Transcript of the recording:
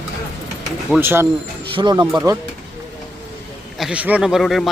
গুলশান 16 নম্বর road, 116 নম্বর রোডের।